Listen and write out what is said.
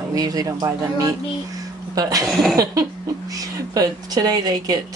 We usually don't buy them meat, but today they get.